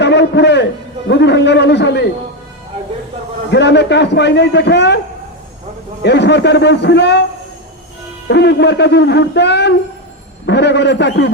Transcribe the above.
জামালপুরে নদী ভাঙ্গা মানুষ আমি, গ্রামে কাজ পাই নাই দেখে এই সরকার বলছিল অমুক মার্কাজুল ভোট দেন, ঘরে ঘরে চাকরি।